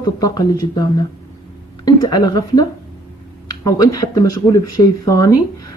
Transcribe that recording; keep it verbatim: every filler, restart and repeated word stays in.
الطاقة اللي قدامنا. أنت على غفلة أو أنت حتى مشغول بشيء ثاني.